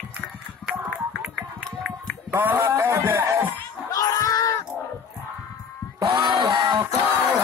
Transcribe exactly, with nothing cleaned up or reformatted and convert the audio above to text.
Tolak R D S. Tolak, tolak.